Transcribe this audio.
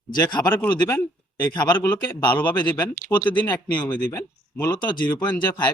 যে খাবারগুলো দিবেন এই খাবারগুলোকে ভালোভাবে দিবেন, প্রতিদিন এক নিয়মে দিবেন। মূলত 0.5।